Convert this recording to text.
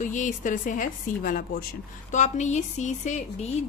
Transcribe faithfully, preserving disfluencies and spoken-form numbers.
तो ये इस तरह से है सी वाला पोर्शन। तो आपने ये सी से डी।